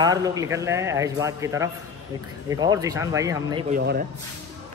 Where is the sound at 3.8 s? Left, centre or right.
Right.